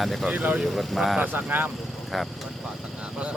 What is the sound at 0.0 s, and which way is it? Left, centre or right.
Speech, centre.